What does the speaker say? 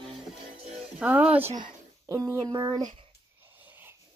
Oh, Indian burn.